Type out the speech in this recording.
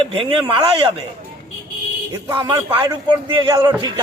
ভেঙে মারা যাবে। এ তো আমার পায়ের উপর দিয়ে গেল, ঠিক।